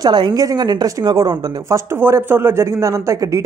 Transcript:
చాలా engaging and interesting గా కూడా ఉంటుంది. ఫస్ట్ 4 ఎపిసోడ్ లో జరిగిందనంతా ఇక్కడ.